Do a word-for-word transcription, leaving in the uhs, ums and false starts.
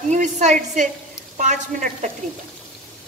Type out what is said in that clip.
यूँ इस साइड से पाँच मिनट तकरीबन।